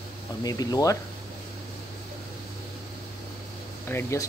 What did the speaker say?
or maybe lower, and adjust.